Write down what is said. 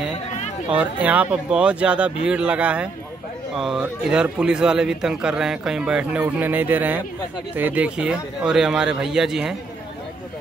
और यहाँ पर बहुत ज़्यादा भीड़ लगा है और इधर पुलिस वाले भी तंग कर रहे हैं, कहीं बैठने उठने नहीं दे रहे हैं। तो ये देखिए, और ये हमारे भैया जी हैं।